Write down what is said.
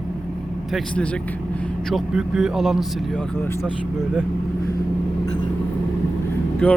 Tek silecek. Çok büyük bir alanı siliyor arkadaşlar böyle.